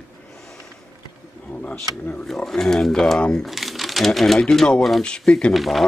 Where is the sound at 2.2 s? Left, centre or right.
Centre.